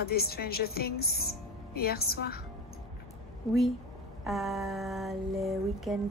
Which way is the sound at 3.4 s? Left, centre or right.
Centre.